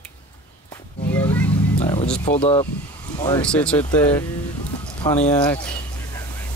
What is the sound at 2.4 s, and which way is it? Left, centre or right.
Speech, centre.